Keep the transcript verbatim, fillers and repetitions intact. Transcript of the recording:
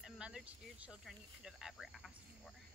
And mother to your children you could have ever asked for.